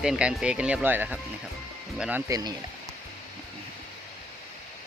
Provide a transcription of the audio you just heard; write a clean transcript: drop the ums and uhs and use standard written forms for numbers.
เต้นกลางเปกันเรียบร้อยแล้วครับนี่ครับผมก็นอนเต้นนี่แหละ